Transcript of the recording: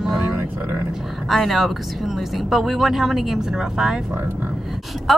Not even excited anymore. I know, because we've been losing. But we won how many games in a row? 5? 5 now.